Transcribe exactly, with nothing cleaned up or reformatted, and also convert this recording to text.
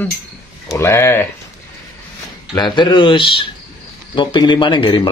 Oleh. Lah terus ngoping limane nggari.